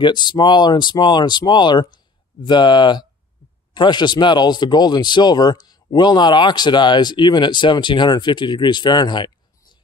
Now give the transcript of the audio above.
Get smaller and smaller and smaller, the precious metals, the gold and silver, will not oxidize even at 1750 degrees Fahrenheit.